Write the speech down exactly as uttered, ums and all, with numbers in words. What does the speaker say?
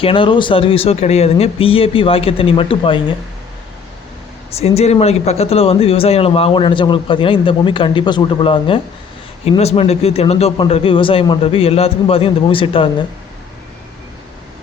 கிணறோ சர்வீஸோ கிடையாதுங்க. பிஏபி வாய்க்கால் தண்ணி மட்டும் பாயுங்க. செஞ்சேரி மலைக்கு பக்கத்தில் வந்து விவசாய நிலம் வாங்கணும்னு நினச்சவங்களுக்கு பார்த்தீங்கன்னா இந்த பூமி கண்டிப்பாக சூட்டபிள் ஆகுங்க. இன்வெஸ்ட்மெண்ட்டுக்கு, தென்னந்தோப்பு பண்ணுறதுக்கு, விவசாயம் பண்ணுறதுக்கு எல்லாத்துக்கும் பார்த்தீங்கன்னா இந்த பூமி செட் ஆகுங்க.